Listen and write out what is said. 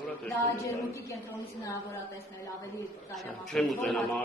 Դա Ջերմուկի կենտրոնից հնարավոր է տեսնել ավելի ծայրամասից։ Չեմ ուզենա։